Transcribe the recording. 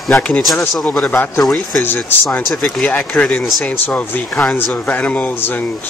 Now, can you tell us a little bit about the reef? Is it scientifically accurate in the sense of the kinds of animals and